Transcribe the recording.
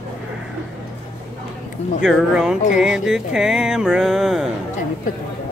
You're on candid camera. Let me put that up.